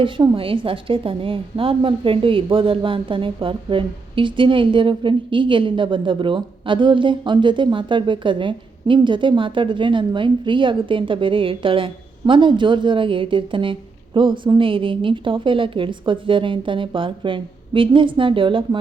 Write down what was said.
ಎಷ್ಟು ಮಹೇಶ್ ಅಷ್ಟೇ ತಾನೇ, ನಾರ್ಮಲ್ ಫ್ರೆಂಡು ಇರ್ಬೋದಲ್ವಾ ಅಂತಾನೆ ಪಾರ್ಕ್ ಫ್ರೆಂಡ್. ಇಷ್ಟು ದಿನ ಇಲ್ದಿರೋ ಫ್ರೆಂಡ್ ಈಗ ಎಲ್ಲಿಂದ ಬಂದಬ್ರು? ಅದು ಅಲ್ಲದೆ ಅವನ ಜೊತೆ ಮಾತಾಡಬೇಕಾದ್ರೆ ನಿಮ್ಮ ಜೊತೆ ಮಾತಾಡಿದ್ರೆ ನನ್ನ ಮೈಂಡ್ ಫ್ರೀ ಆಗುತ್ತೆ ಅಂತ ಬೇರೆ ಹೇಳ್ತಾಳೆ. ಮನೋಜ್ ಜೋರು ಜೋರಾಗಿ ಹೇಳ್ತಿರ್ತಾನೆ, ಬ್ರೋ ಸುಮ್ಮನೆ ಇರಿ, ನಿಮ್ಮ ಸ್ಟಾಫ್ ಎಲ್ಲ ಕೇಳಿಸ್ಕೊತಿದ್ದಾರೆ ಅಂತಾನೆ ಪಾರ್ಕ್ ಫ್ರೆಂಡ್. ಬಿಸ್ನೆಸ್ನ ಡೆವಲಪ್.